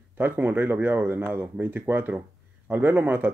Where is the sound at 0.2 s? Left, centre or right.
Right.